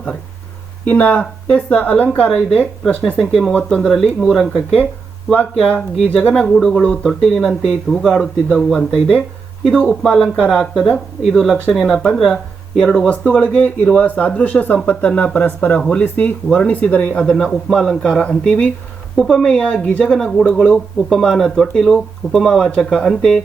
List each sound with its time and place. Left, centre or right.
0.9 s speech: centre
10.6 s speech: centre
17.2 s speech: centre